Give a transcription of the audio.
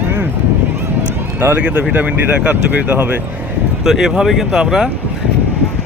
তাহলে কিন্তু ভিটামিন ডিটা কার্যকারিতা হবে। তো এভাবে কিন্তু আমরা।